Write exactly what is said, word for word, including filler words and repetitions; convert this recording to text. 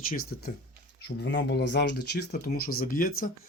Чистити, щоб вона була завжди чиста, тому що заб'ється.